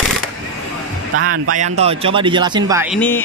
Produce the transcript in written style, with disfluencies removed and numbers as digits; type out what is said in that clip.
Tahan Pak Yanto, coba dijelasin Pak, ini